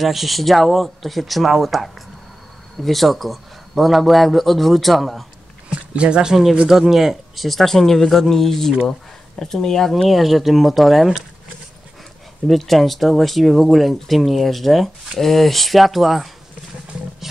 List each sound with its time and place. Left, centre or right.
0.0 s a man's voice: centre
5.7 s speech: right
6.7 s speech: centre
7.4 s speech: centre
10.0 s a man's voice: centre
12.4 s a man's voice: centre